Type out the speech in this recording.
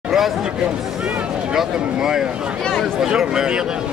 Праздником, 9 мая. Поздравляю.